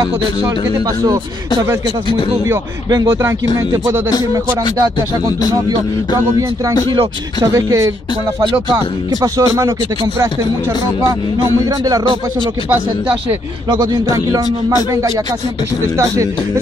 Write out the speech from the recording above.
Del sol, ¿qué te pasó? Sabes que estás muy rubio, vengo tranquilamente, puedo decir mejor andate allá con tu novio. Lo hago bien tranquilo, sabes que con la falopa. ¿Qué pasó, hermano, que te compraste mucha ropa? No, muy grande la ropa, eso es lo que pasa, el talle. Lo hago bien tranquilo, normal, venga y acá siempre yo te estalle.